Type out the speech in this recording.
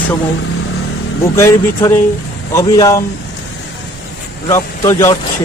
সময় বুকের ভিতরে অবিরাম রক্ত ঝরছে।